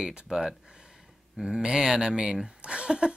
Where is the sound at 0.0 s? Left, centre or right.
Centre.